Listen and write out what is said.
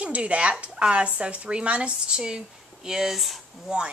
Can do that. So 3 minus 2 is 1.